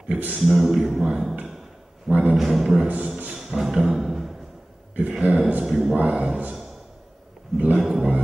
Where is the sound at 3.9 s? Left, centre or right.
Centre.